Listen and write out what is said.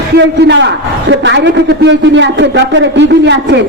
PhD নেওয়া, সে বাইরে থেকে পিএইচডি নিয়ে আসছেন, ডক্টরেট ডিগ্রি নিয়ে আসছেন।